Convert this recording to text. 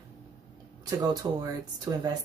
to go towards, to invest.